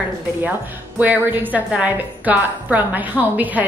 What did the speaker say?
Part of the video where we're doing stuff that I've got from my home because